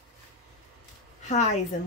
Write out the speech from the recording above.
Highs and